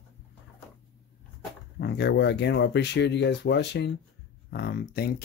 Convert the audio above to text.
Okay, well, again, I appreciate you guys watching. Thank